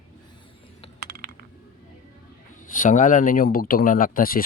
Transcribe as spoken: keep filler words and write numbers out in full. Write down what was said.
Sa ngalan ninyong bugtong na anak na si